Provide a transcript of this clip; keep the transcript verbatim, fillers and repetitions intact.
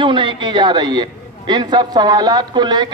क्यों नहीं की जा रही है? इन सब सवालात को लेकर।